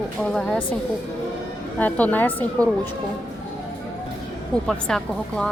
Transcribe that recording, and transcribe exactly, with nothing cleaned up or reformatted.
Легесеньку, е, тонесеньку ручку. Купа всякого класу.